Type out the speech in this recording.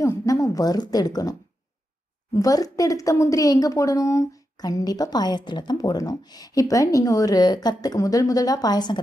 நம்ம வறுத்தெடுக்கணும். வறுத்தெடுத்த முந்திரியை எங்கே போடணும்? கண்டிப்பாக பாயாசத்தில் தான் போடணும். இப்போ நீங்கள் ஒரு முதல் முதலாக பாயாசம்.